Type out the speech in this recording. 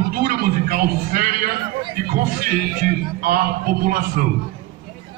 Cultura musical séria e consciente à população.